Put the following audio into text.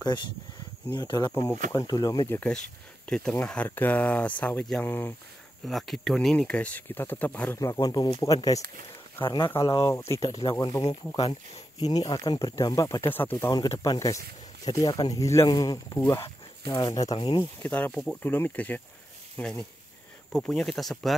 Guys, ini adalah pemupukan dolomit ya guys. Di tengah harga sawit yang lagi down ini guys, kita tetap harus melakukan pemupukan guys. Karena kalau tidak dilakukan pemupukan, ini akan berdampak pada 1 tahun ke depan guys. Jadi akan hilang buah yang akan datang. Ini kita pupuk dolomit guys ya. Nah ini pupuknya kita sebar.